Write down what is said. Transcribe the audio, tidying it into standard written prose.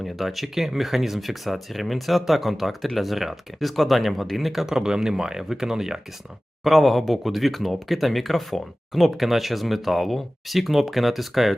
Датчики, механізм фіксації ремінця та контакти для зарядки. Зі складанням годинника проблем немає, виконано якісно. З правого боку дві кнопки та мікрофон. Кнопки наче з металу, всі кнопки натискаються.